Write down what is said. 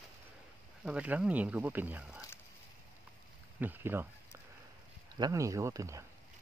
เอาบัดหลังนี้มันคือบ่เป็นหยังวะ นี่พี่น้อง หลังนี้คือบ่เป็นหยัง